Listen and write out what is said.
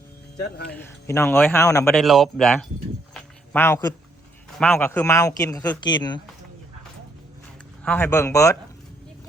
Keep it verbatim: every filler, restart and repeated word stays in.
จัดให้ พี่น้องเอ้ยเฮานะบ่ได้ลบนะ เมาคือ เมาก็คือเมากินก็คือกิน เฮาให้เบิ่งเบิด